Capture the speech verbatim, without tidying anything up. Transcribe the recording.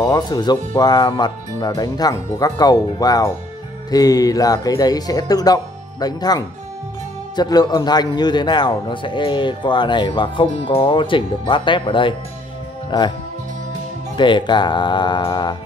Có sử dụng qua mặt đánh thẳng của các cầu vào thì là cái đấy sẽ tự động đánh thẳng, chất lượng âm thanh như thế nào nó sẽ qua này và không có chỉnh được bass tép ở đây. Đây, kể cả.